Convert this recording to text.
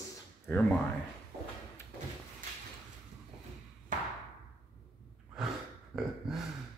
Here am I.